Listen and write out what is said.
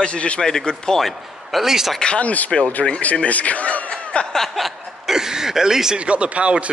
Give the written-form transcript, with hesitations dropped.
Wes has just made a good point. At least I can spill drinks in this car. At least it's got the power to